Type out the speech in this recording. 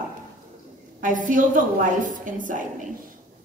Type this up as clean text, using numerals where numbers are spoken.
I feel the life inside me.